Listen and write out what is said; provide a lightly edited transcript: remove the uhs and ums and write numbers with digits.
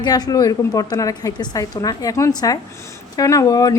আগে আসলে এরকম ভর্তা নাড়া খাইতে চাইতো না, এখন চায়, কেননা ও।